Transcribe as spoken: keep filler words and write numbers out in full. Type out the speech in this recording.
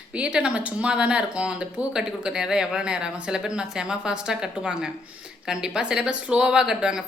வீட்டை நம்ம சும்மா தானே இருக்கோம். அந்த பூ கட்டி கொடுக்குற நேரம் எவ்வளோ நேரம் ஆகும்? சில பேர் நான் செம ஃபாஸ்ட்டாக கட்டுவாங்க கண்டிப்பாக, சில பேர் ஸ்லோவாக கட்டுவாங்க.